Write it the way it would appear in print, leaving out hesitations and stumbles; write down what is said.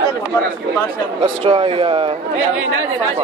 Let's try.